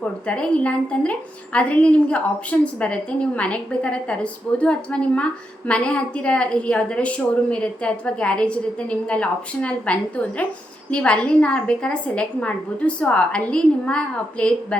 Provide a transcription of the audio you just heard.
ಕೊಡ್ತಾರೆ. ಇಲ್ಲ ಅಂತಂದರೆ ಅದರಲ್ಲಿ ನಿಮಗೆ ಆಪ್ಷನ್ಸ್ ಬರುತ್ತೆ. ನೀವು ಮನೆಗೆ ಬೇಕಾದ್ರೆ ತರಿಸ್ಬೋದು, ಅಥವಾ ನಿಮ್ಮ ಮನೆ ಹತ್ತಿರ ಯಾವ್ದಾರ ಶೋರೂಮ್ ಇರುತ್ತೆ ಅಥವಾ ಗ್ಯಾರೇಜ್ ಇರುತ್ತೆ, ನಿಮ್ಗೆ ಅಲ್ಲಿ ಆಪ್ಷನಲ್ಲಿ ಬಂತು ಅಂದರೆ ನೀವು ಅಲ್ಲಿ ಬೇಕಾದ್ರೆ ಸೆಲೆಕ್ಟ್ ಮಾಡ್ಬೋದು. ಸೊ ಅಲ್ಲಿ ನಿಮ್ಮ ಪ್ಲೇಟ್.